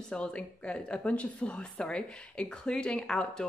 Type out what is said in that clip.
A bunch of floors, sorry, including outdoor.